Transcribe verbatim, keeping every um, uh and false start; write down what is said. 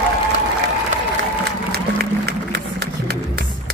Curious.